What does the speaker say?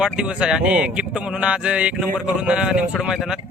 वाढदिवस आहे आणि गिफ्ट म्हणून आज एक नंबर करून निमसोड मैदानात.